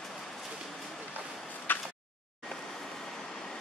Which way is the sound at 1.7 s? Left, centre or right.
Left.